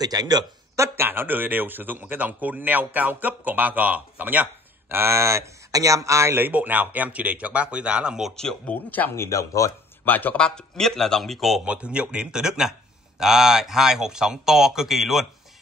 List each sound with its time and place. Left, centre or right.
1.0 s speech: right
5.1 s speech: right
5.9 s speech: right
6.3 s speech: right; by 8.2 s centre
8.6 s speech: left
9.1 s speech: left
10.0 s speech: left
10.3 s speech: centre
11.6 s speech: right; by 15.2 s centre